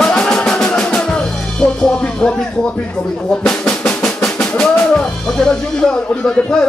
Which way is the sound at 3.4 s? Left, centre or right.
Centre.